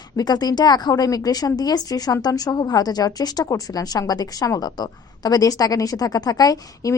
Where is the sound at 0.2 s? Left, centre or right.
Left.